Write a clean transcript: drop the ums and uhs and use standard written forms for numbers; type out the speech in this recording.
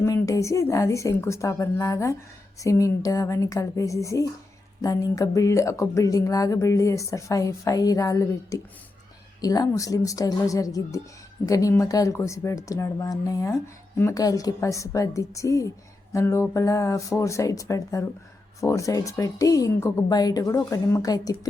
Cement వేసి అది శంకుస్థాపన లాగా సిమెంట్ అవన్నీ కలిపేసేసి దాన్ని ఇంకా ఒక బిల్డింగ్ లాగా బిల్డ్ చేస్తారు. ఫైవ్ రాళ్ళు పెట్టి. ఇలా ముస్లిం స్టైల్లో జరిగిద్ది. ఇంకా నిమ్మకాయలు కోసి పెడుతున్నాడు మా అన్నయ్య. నిమ్మకాయలకి పసుపు అద్దిచ్చి దాని లోపల 4 సైడ్స్ పెడతారు. 4 సైడ్స్ పెట్టి ఇంకొక బయట కూడా ఒక నిమ్మకాయ తిప్పి.